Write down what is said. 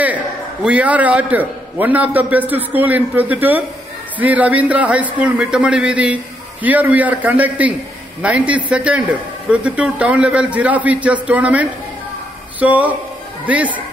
We are at one of the best school in Proddatur, Sri Ravindra High School, Mittamadi Veedhi. Here we are conducting 92nd Proddatur Town Level Giraffe Chess Tournament. So this